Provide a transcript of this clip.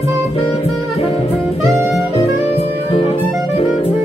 (no speech)